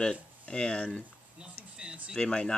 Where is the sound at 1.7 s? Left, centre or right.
Right.